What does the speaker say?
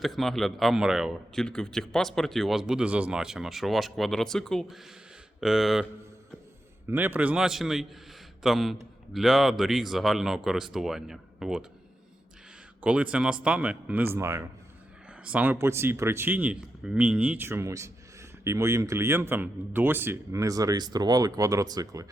Технагляд, а МРЕО. Тільки в техпаспорті у вас буде зазначено, що ваш квадроцикл не призначений там для доріг загального користування. Вот. Коли це настане, не знаю. Саме по цій причині мені чомусь і моїм клієнтам досі не зареєстрували квадроцикли.